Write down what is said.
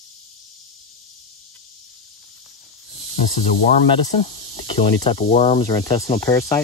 This is a worm medicine to kill any type of worms or intestinal parasite.